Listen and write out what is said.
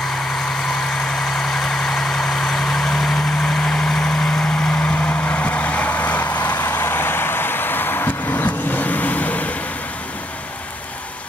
(no speech)